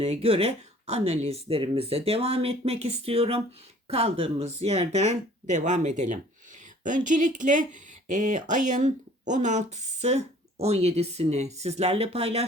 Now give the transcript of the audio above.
Göre analizlerimize devam etmek istiyorum. Kaldığımız yerden devam edelim. Öncelikle ayın 16'sı 17'sini sizlerle paylaştım.